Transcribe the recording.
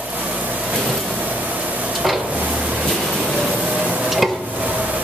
(no speech)